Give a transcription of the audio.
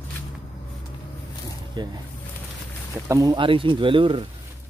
Oke. Ketemu aring sing duwe, lur.